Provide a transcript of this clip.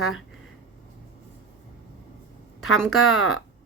ทำก็